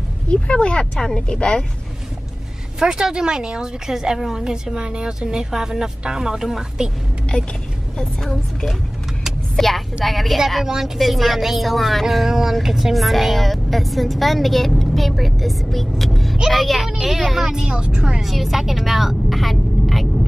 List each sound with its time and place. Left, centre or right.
0.3 s speech: left
0.9 s a woman's voice: centre
1.2 s speech: left
2.8 s speech: centre
4.7 s speech: right
8.0 s a woman's voice: centre
10.6 s a woman's voice: centre
17.6 s speech: right
18.2 s a woman's voice: centre